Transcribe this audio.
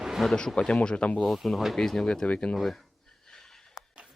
Надо шукати, а може, там була латунна гайка і зняли та викинули.